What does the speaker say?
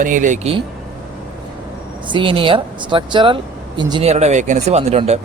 കമ്പനിയിലേക്ക് senior structural എഞ്ചിനീയറുടെ vacancy വന്നിട്ടുണ്ട്.